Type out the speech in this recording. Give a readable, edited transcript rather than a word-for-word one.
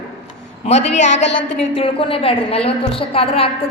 ಮದ್ವೆ ಆಗಲ್ಲ ಅಂತ ನೀವು ತಿಳ್ಕೊನೇ ಬೇಡ್ರಿ, 40 ವರ್ಷಕ್ಕಾದ್ರೂ ಆಗ್ತದೆ.